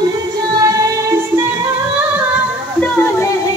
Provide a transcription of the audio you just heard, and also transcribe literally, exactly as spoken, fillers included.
जाए इस तरह।